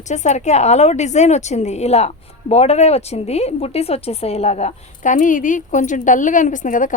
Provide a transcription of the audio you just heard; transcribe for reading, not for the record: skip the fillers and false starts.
వచ్చేసరికి all over design వచ్చింది, ఇలా బార్డరే వచ్చింది, బుట్టీస్ వచ్చేసాయి ఇలాగా. కానీ ఇది కొంచెం డల్గా అనిపిస్తుంది కదా.